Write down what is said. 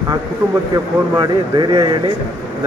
ಆ ಕುಟುಂಬಕ್ಕೆ ಫೋನ್ ಮಾಡಿ ಧೈರ್ಯ ಹೇಳಿ.